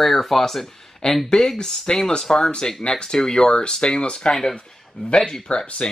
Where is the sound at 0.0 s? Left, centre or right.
Centre.